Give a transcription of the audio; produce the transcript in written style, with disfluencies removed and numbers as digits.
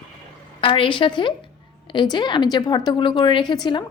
আর এর সাথে এই যে আমি যে ভর্তাগুলো করে রেখেছিলাম,